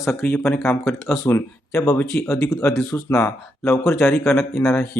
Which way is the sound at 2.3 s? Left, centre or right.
Left.